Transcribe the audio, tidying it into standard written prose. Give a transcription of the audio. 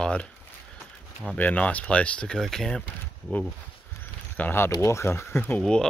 Might be a nice place to go camp. Whoa, it's kind of hard to walk on. Whoa.